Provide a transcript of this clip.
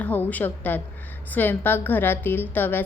होऊ शकतात. स्वयंपाकघरातील तव्याचा.